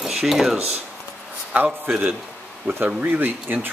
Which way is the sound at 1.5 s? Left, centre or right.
Right.